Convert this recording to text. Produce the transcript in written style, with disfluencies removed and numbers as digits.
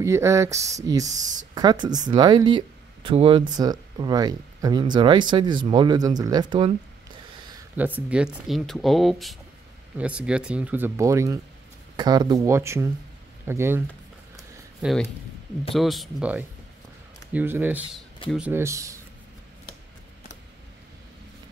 EX is cut slightly towards the right. I mean, the right side is smaller than the left one. Let's get into, oops, let's get into the boring card watching again. Anyway, those by useless, useless.